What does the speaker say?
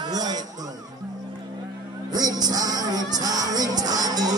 Right now. Richa, Richa, Richa.